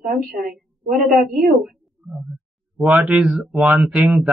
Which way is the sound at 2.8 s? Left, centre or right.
Right.